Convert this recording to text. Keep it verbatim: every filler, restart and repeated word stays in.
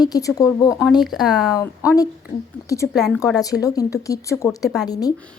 কিছু করব, অনেক অনেক কিছু প্ল্যান করা ছিল, কিন্তু কিচ্ছু করতে পারিনি।